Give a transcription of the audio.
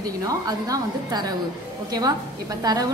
எழுதிக்கணும். அதுதான் வந்து தரவு. ஓகேவா? இப்போ தரவு.